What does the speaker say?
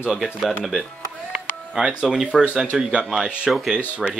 I'll get to that in a bit. Alright, so when you first enter, you got my showcase right